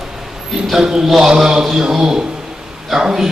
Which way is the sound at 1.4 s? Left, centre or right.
Centre.